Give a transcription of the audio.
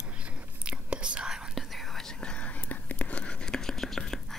On this side, 1, 2, 3, 4, 6, 7, 8, 9.